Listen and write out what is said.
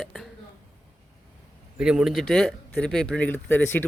Video முடிஞ்சிட்டு திருப்பி பின்னாடி இழுத்து சீட்டு.